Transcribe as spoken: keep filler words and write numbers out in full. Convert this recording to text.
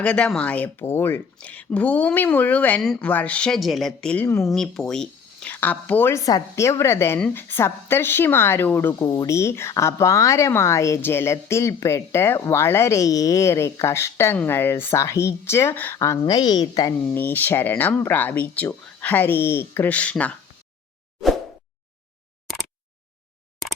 ആഗതമായപ്പോൾ ഭൂമി മുഴുവൻ വർഷജലത്തിൽ മുങ്ങിപ്പോയി. അപ്പോൾ സത്യവ്രതൻ സപ്തർഷിമാരോടുകൂടി അപാരമായ ജലത്തിൽപ്പെട്ട് വളരെയേറെ കഷ്ടങ്ങൾ സഹിച്ച് അങ്ങയെ തന്നെ ശരണം പ്രാപിച്ചു. ഹരേ കൃഷ്ണ.